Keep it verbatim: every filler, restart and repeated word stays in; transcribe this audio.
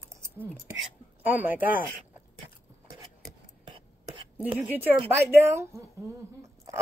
Mm. Oh my God. Did you get your bite down? Mm-hmm.